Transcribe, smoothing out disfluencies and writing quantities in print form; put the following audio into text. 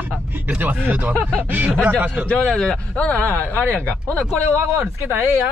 言ってます、言ってます。いいフラかしとる。冗談冗談。ほな、あれやんか。ほな、これをワゴン R つけたらええやん。